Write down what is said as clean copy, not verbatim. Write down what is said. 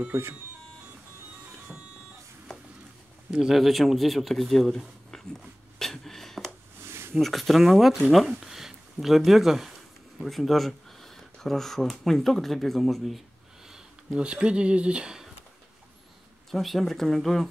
Прочим. Не знаю, зачем вот здесь вот так сделали. Немножко странноватый, но для бега очень даже хорошо. Ну, не только для бега, можно и на велосипеде ездить. Всем рекомендую.